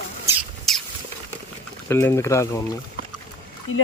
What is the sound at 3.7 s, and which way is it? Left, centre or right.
Speech, left.